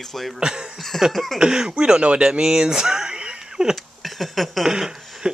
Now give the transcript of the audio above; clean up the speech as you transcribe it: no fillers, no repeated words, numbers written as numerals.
Flavor. We don't know what that means.